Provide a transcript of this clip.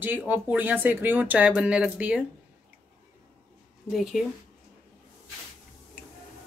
जी और पूड़ियाँ सेक रही हूँ, चाय बनने रख दी है। देखिए।